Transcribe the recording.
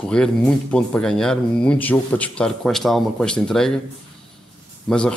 Correr, muito ponto para ganhar, muito jogo para disputar com esta alma, com esta entrega, mas a